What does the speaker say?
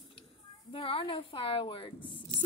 There are no fireworks.